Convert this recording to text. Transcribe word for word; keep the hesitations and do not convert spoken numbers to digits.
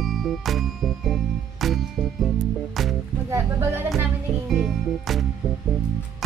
Baga- Babagalan namin ni Gingging.